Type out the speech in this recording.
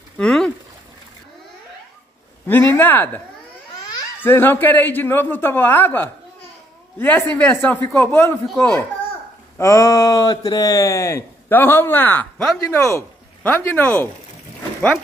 Hum? Meninada, vocês vão querer ir de novo no toboágua? E essa invenção ficou boa ou não ficou? Ô, trem! Então vamos lá, vamos de novo, vamos de novo. Vamos.